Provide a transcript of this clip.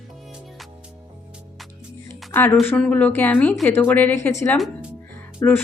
আর রসুনগুলোকে আমি থেতো করে রেখেছিলাম।